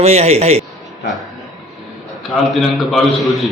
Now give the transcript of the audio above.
आहे. काल दिनांक 22 रोजी.